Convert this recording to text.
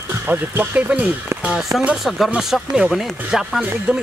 हजुर, पक्कै पनि सङ्घर्ष गर्न सक्ने हो भने जापान एकदमै।